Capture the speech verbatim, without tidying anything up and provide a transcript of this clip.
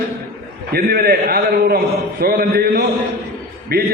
എന്നിവരെ ആദരപൂർവ്വം സ്വാഗതം ചെയ്യുന്നു. ബി.